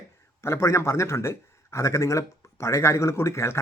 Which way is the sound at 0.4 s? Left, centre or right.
Left.